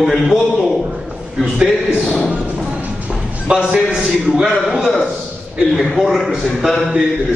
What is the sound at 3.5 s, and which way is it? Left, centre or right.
Speech, right.